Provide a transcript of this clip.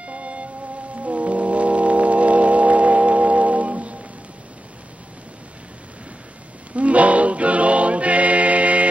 Those good old days.